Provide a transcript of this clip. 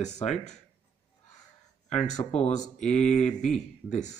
This side, and suppose AB, this.